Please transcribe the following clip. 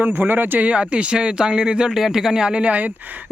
फुलोराचेही अतिशय चांगले रिझल्ट या ठिकाणी आलेले आहेत.